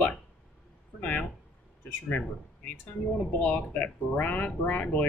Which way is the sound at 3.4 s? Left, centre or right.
Left.